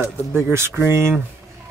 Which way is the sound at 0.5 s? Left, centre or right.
Right.